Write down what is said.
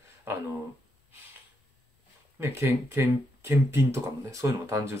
ね、検品とかもね、そういうのも単純。